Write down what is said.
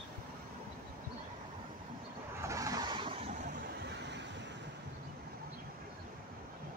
(no speech)